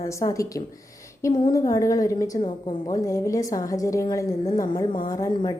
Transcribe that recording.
സാധിക്കും. ഈ മൂന്ന് കാർഡുകൾ ഒരുമിച്ച് നോക്കുമ്പോൾ നിലവിലെ സാഹചര്യങ്ങളിൽ നിന്ന് നമ്മൾ മാറാൻ.